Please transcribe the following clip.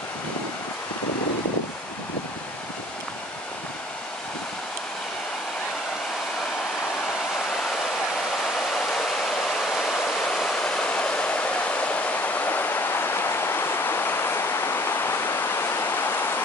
(no speech)